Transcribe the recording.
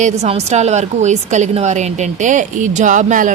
5 సంవత్సరాల వరకు వయసు కలిగిన వారు ఏంటంటే ఈ జాబ్ మేళ.